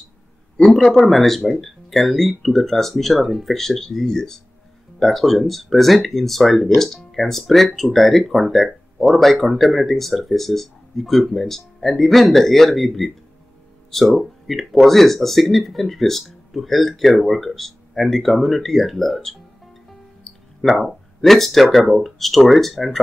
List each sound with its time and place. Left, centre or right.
0.6 s speech: centre
20.6 s speech: centre